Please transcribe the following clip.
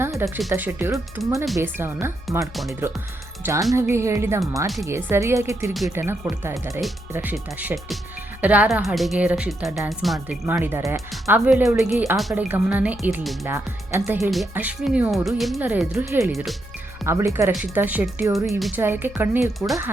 ರಕ್ಷಿತಾ ಶೆಟ್ಟಿಯವರು ತುಂಬಾ ಬೇಸರವನ್ನು ಮಾಡ್ಕೊಂಡಿದ್ರು. ಜಾಹ್ನವಿ ಹೇಳಿದ ಮಾತಿಗೆ ಸರಿಯಾಗಿ ತಿರುಗೇಟನ್ನು ಕೊಡ್ತಾ ಇದ್ದಾರೆ ರಕ್ಷಿತಾ ಶೆಟ್ಟಿ. ರಾರಾ ಹಾಡಿಗೆ ರಕ್ಷಿತಾ ಡ್ಯಾನ್ಸ್ ಮಾಡಿದ್ದಾರೆ. ಆ ವೇಳೆ ಅವಳಿಗೆ ಆ ಕಡೆ ಗಮನನೇ ಇರಲಿಲ್ಲ ಅಂತ ಹೇಳಿ ಅಶ್ವಿನಿ ಅವರು ಎಲ್ಲರ ಎದುರು ಹೇಳಿದರು. ಆ ಬಳಿಕ ರಕ್ಷಿತಾ ಶೆಟ್ಟಿಯವರು ಈ ವಿಚಾರಕ್ಕೆ ಕಣ್ಣೀರು ಕೂಡ.